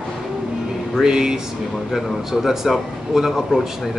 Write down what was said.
May brace, may mga ganon. So that's the unang approach na.